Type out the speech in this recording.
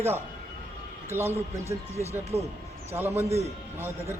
వికలాంగులు పెన్షన్ తీసేసినట్లు చాలామంది మా దగ్గర.